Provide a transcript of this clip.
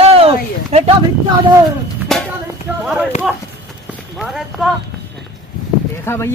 बेटा भिक्षा दे, बेटा भिक्षा दे। मारो इसको, मारो इसको। देखा भैया।